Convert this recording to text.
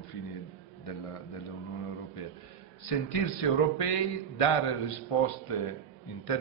Confini dell'Unione Europea. Sentirsi europei, dare risposte in termini